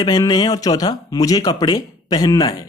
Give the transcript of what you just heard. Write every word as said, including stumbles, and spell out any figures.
पहनने हैं और चौथा मुझे कपड़े पहनना है।